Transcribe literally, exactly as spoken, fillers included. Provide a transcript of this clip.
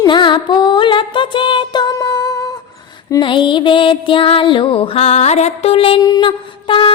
పూలతో చేతుము. నైవేద్యాలు హారతులెన్నో.